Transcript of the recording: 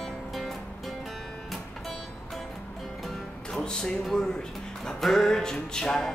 Don't say a word, my virgin child.